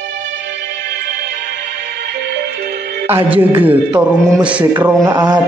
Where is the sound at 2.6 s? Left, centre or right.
Right.